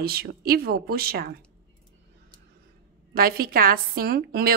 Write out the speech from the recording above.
E vou puxar. Vai ficar assim o meu